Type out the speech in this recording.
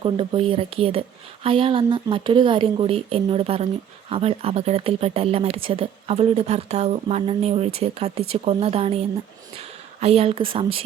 കൊണ്ടുപോയി ഇറക്കിയത്. അയാൾ അന്ന് മറ്റൊരു കാര്യം കൂടി എന്നോട് പറഞ്ഞു. അവൾ അപകടത്തിൽപ്പെട്ടല്ല മരിച്ചത്, അവളുടെ ഭർത്താവ് മണ്ണെണ്ണയൊഴിച്ച് കത്തിച്ചു കൊന്നതാണ് എന്ന്. അയാൾക്ക് സംശയം.